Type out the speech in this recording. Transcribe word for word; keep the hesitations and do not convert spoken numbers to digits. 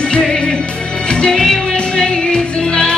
Stay, stay with me tonight.